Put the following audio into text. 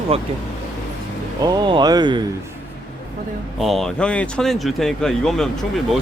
갈게. 아유. 형이 1,000엔 줄 테니까 이거면 충분히 먹을.